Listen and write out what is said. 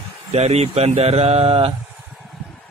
Dari Bandara.